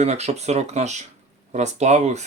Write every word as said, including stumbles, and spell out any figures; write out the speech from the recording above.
Щоб сирок наш розплавився.